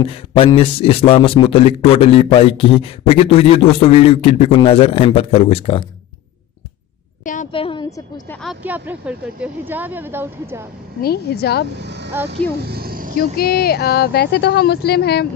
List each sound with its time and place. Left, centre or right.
0.0 s a man's voice: left
7.2 s a woman's voice: left
8.3 s speech: centre
11.0 s speech: left
11.8 s speech: right
13.4 s speech: left